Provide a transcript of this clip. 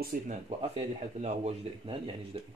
أس 2، و a في هذه الحالة هو جذر 2، يعني جذر.